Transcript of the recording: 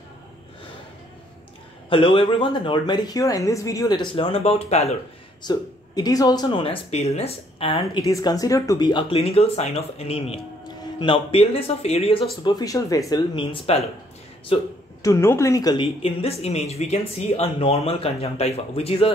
Hello everyone, the Nerdmedic here. In this video, let us learn about pallor. So it is also known as paleness and it is considered to be a clinical sign of anemia. Now, paleness of areas of superficial vessel means pallor. So to know clinically, in this image, we can see a normal conjunctiva, which is a